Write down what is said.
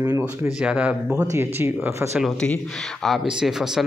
उसमें ज़्यादा बहुत ही अच्छी फसल होती है। आप इससे फसल।